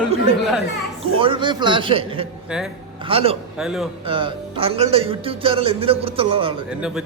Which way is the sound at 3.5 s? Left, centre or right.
Centre.